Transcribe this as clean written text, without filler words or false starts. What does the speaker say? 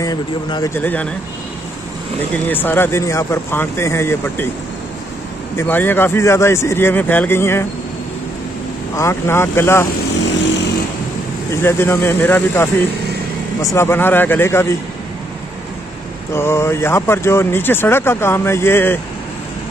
Video बना के चले जाना है, लेकिन ये सारा दिन यहाँ पर फांकते हैं ये भट्टी। बीमारियाँ काफ़ी ज़्यादा इस एरिया में फैल गई हैं, आँख, नाक, गला। पिछले दिनों में मेरा भी काफ़ी मसला बना रहा है गले का भी। तो यहाँ पर जो नीचे सड़क का काम है ये।